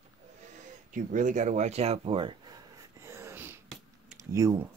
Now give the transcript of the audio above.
You really got to watch out for. You.